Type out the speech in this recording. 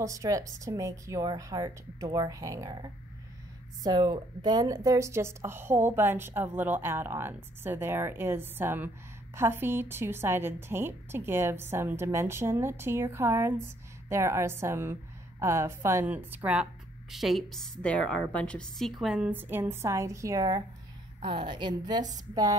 Strips to make your heart door hanger. So then there's just a whole bunch of little add-ons. So there is some puffy two-sided tape to give some dimension to your cards. There are some fun scrap shapes. There are a bunch of sequins inside here. In this bag,